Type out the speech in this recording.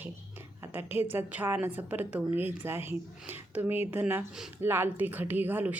आता ठेचा छान असा परतवून घ्यायचा आहे. तुम्ही इथं ना लाल तिखटही घालू.